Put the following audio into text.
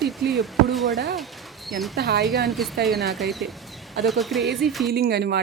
ఇడ్లీ ఎప్పుడు కూడా ఎంత హాయిగా అనిపిస్తాయో నాకైతే. అదొక క్రేజీ ఫీలింగ్ అనమాట.